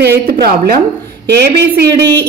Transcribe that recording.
Eighth problem, ABCD.